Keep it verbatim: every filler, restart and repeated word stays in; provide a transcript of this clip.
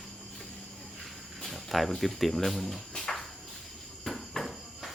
ครับถ่ายเบิ่งเต็มๆเลยมื้อนี้